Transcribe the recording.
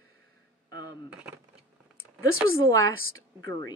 This was the last green.